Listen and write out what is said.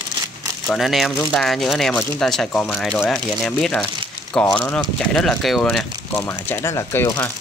Còn anh em chúng ta, những anh em mà chúng ta xài cò mài rồi á thì anh em biết là cò nó chạy rất là kêu rồi nè, cò mài chạy rất là kêu ha.